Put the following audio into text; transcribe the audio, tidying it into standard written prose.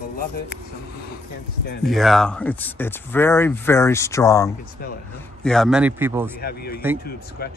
Love it. Some people can't stand it. Yeah, it's very, very strong. You can smell it, huh? Yeah, many people You have your think YouTube scratch.